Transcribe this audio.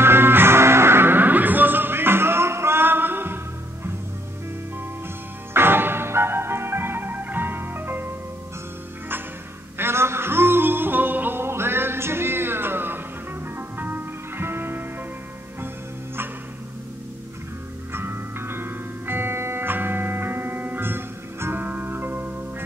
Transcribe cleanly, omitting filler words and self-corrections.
He was a mean old fireman and a cruel old engineer.